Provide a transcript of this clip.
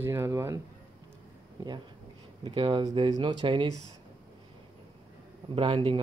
Original one, yeah, because there is no Chinese branding.